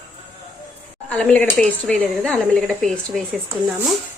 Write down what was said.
అల్లం ఎల్లిగడ్డ పేస్ట్ వేయలేదు కదా, అల్లం ఎల్లిగడ్డ పేస్ట్ వేసేసుకుందాము.